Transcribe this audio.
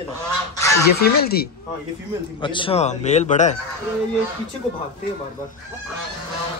ये फीमेल थी? हाँ, ये फीमेल थी। अच्छा, मेल बड़ा है। ये पीछे को भागते हैं बार बार।